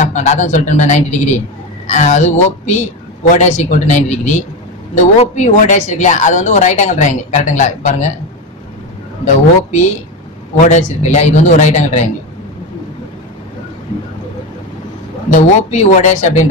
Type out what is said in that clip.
அதான் சொல்லிட்டேன் 90 டிகிரி. அது OP O dash equal to 90 degree. இந்த OP O dash இருக்கு இல்லையா, அது வந்து ஒரு right angle triangle, கரெக்டுங்களா? பாருங்க, இந்த OP O dash இருக்கு இல்லையா, இது வந்து ஒரு right angle triangle. இந்த OP O dash அப்படின்றது.